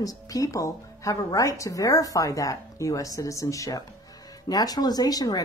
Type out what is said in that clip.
People have a right to verify that U.S. citizenship. Naturalization.